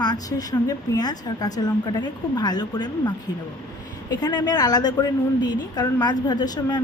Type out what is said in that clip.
মাছের সঙ্গে পেঁয়াজ আর কাঁচা লঙ্কাটাকে খুব ভালো করে আমি মাখিয়ে নেব। এখানে আমি আর আলাদা করে নুন দিইনি, কারণ মাছ ভাজার সময়।